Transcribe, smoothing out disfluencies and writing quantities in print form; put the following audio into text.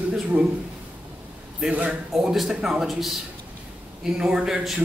This room, they learn all these technologies in order to